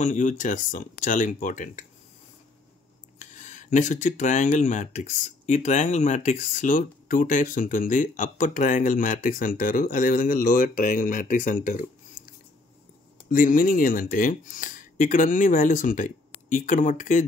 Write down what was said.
మనం యూజ్ చేస్తాం, చాలా ఇంపార్టెంట్. నెక్స్ట్ వచ్చి ట్రయాంగిల్ మ్యాట్రిక్స్. ఈ ట్రయాంగిల్ మ్యాట్రిక్స్లో టూ టైప్స్ ఉంటుంది. Upper triangle matrix అంటారు, అదేవిధంగా lower triangle matrix అంటారు. దీని మీనింగ్ ఏంటంటే ఇక్కడ అన్ని వాల్యూస్ ఉంటాయి, ఇక్కడ మట్టుకే.